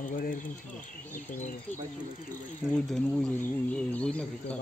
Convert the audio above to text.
এরকম ছিল, এত বড়। ওই দেন, ওই নাকি।